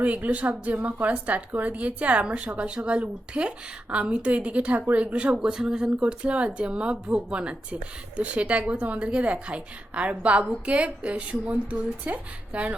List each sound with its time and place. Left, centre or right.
0.0 s a woman's voice: right